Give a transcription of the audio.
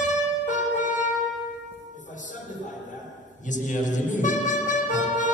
If I subdivide that, Если я разделю их,